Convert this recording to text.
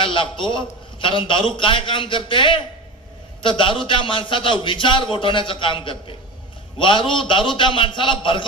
लागतो, कारण दारू काय काम करते? तर दारू त्या माणसाचा विचार गोठवण्याचं काम करते. दारू त्या माणसाला भडकव.